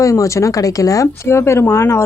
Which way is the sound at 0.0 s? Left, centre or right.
Left.